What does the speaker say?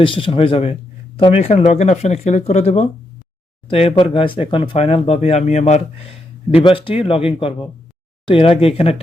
Registration হয়ে যাবে। তো আমি এখানে লগ ইন অপশানে ক্লিক করে দেবো। তো এরপর গাইস, এখন ফাইনালভাবে আমি আমার ডিভাইসটি লগ ইন করব। তো এর আগে এখানে।